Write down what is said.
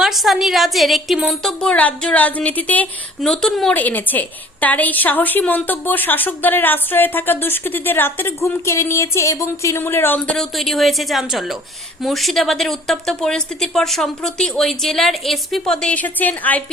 Kumar sunny রাজের একটি মন্তব্য রাজ্য রাজনীতিতে নতুন মোড় এনেছে। তার এই সাহসী মন্তব্য শাসক দলের আশ্রয়ে থাকা দুষ্কৃতীদের রাতের ঘুম কেড়ে নিয়েছে এবং তৃণমূলের অন্দরেও তৈরি হয়েছে চাঞ্চল্য। মুর্শিদাবাদের উত্তপ্ত পরিস্থিতির পর সম্প্রতি ওই জেলার এসপি পদে এসেছেন।